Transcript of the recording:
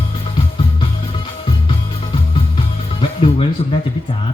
แวะดูแวะชมได้จ้ะพี่จ๋า